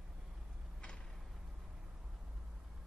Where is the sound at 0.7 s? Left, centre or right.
Centre.